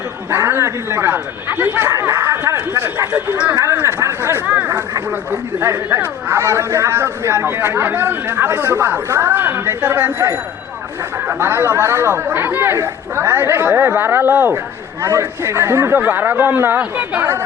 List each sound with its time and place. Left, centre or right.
0.3 s speech: right
2.0 s speech: right
3.1 s speech: right
3.5 s speech: right
11.3 s speech: right